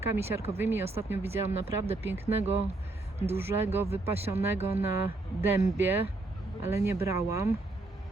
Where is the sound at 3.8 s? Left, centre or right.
Centre.